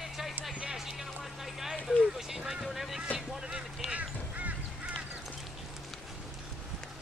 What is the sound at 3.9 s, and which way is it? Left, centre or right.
Quack, right.